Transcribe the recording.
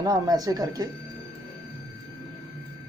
ना हम ऐसे करके।